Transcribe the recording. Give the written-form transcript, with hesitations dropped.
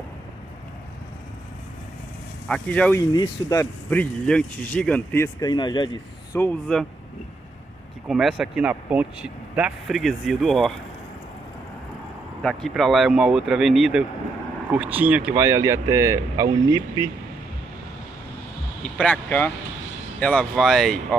Aqui já é o início da brilhante, gigantesca Inajá de Souza, que começa aqui na ponte da Freguesia do Ó. Daqui para lá é uma outra avenida curtinha que vai ali até a Unip. E para cá ela vai, ó,